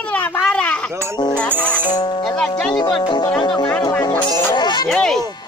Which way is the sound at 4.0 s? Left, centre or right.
Left.